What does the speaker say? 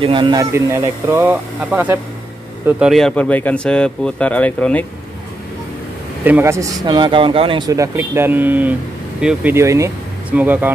Dengan Nadin Elektro, apa Kasep? Tutorial perbaikan seputar elektronik. Terima kasih sama kawan-kawan yang sudah klik dan view video ini. Semoga kawan